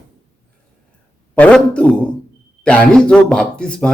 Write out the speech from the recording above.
परंतु त्यांनी जो बाप्तिस्मा.